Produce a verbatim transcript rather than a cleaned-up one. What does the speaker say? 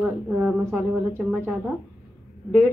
मसाले वाला चम्मच आधा, डेढ़।